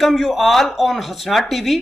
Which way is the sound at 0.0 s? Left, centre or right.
Centre.